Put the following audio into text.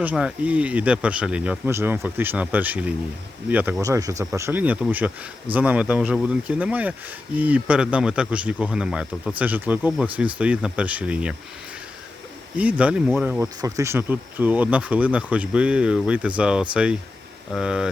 І йде перша лінія. От ми живемо фактично на першій лінії. Я так вважаю, що це перша лінія, тому що за нами там вже будинків немає, і перед нами також нікого немає. Тобто цей житловий комплекс, він стоїть на першій лінії. І далі море. От фактично тут одна хвилина хоч би вийти за оцей.